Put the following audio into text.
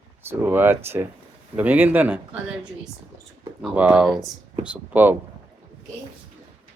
શું વાત છે, ગમી ગઈ ને તને? કલર જોઈ શકો છો. વાવ, સુપર. ઓકે.